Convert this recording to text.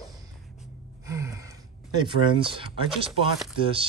Hey friends, I just bought this